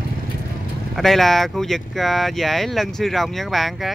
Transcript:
Ở đây là khu vực dãy Lân Sư Rồng nha các bạn. Các.